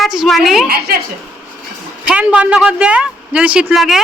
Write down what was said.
আছিস মানে? ফ্যান বন্ধ কর দে যদি শীত লাগে।